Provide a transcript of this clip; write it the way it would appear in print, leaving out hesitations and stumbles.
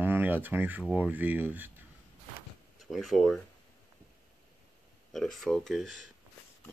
I only got 24 views. 24. Let it focus.